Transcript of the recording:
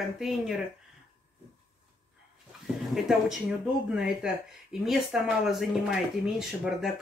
Контейнеры. Это очень удобно, это и места мало занимает, и меньше бардака.